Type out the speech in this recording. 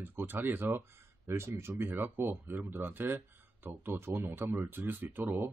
그 자리에서 열심히 준비해 갖고 여러분들한테 더욱더 좋은 농산물을 드릴 수 있도록.